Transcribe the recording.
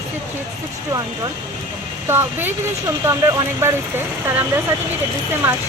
63, 61 জন। তো ভেরিফিকেশন তো আমরা অনেকবার হয়েছে, তারা আমরা সার্টিফিকেট দিচ্ছে মার্কশিট।